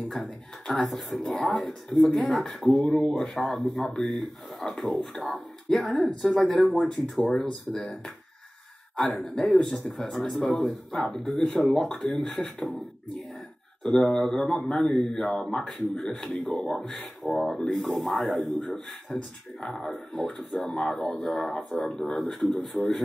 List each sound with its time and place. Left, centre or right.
0.1 s speech: centre
2.6 s a man's voice: centre
7.3 s a man's voice: centre
9.2 s a man's voice: centre
13.8 s a man's voice: centre
17.6 s a man's voice: centre
17.8 s a man's voice: centre